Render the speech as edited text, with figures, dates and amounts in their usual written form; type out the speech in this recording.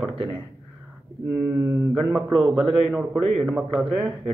ಪಡ್ತೀನಿ. ಗಂಡು ಮಕ್ಕಳು ಬಲಗೈ ನೋಡ್ಕೊಳ್ಳಿ, ಹೆಣ್ಮಕ್ಳಾದರೆ.